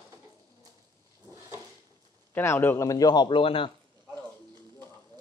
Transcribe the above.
Cái nào được là mình vô hộp luôn anh ha.